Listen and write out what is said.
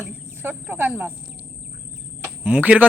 ছোট্ট কান মাছ। মুখের কথা।